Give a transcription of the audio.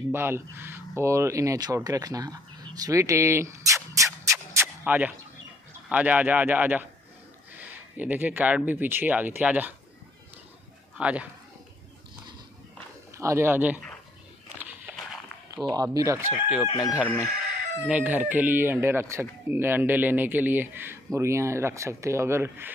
बाल और इन्हें छोड़ के रखना। स्वीटी आजा आजा आजा आजा आजा। ये देखिए कैट भी पीछे आ गई थी। आजा आजा आजा आजा। तो आप भी रख सकते हो अपने घर में, अपने घर के लिए अंडे रख सकते, अंडे लेने के लिए मुर्गियाँ रख सकते हो। अगर।